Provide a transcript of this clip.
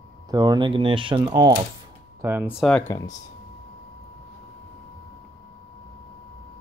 Turn ignition off, 10 seconds.